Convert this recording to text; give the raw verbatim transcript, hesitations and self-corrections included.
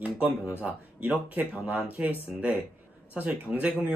인권 변호사 이렇게 변화한 케이스인데, 사실 경제금융